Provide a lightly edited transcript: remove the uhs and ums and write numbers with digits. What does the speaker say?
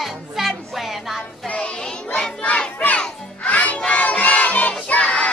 And when I'm playing with my friends, I'm gonna let it shine.